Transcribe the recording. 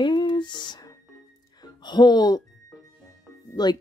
Whole, like,